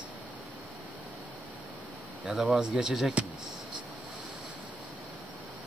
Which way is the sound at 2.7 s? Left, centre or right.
Centre.